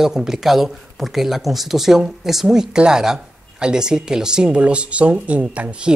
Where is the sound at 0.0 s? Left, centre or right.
Centre.